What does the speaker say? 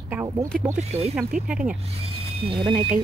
Cao 4 feet, 4 feet rưỡi, 5 feet ha cả nhà. Này, bên này cây.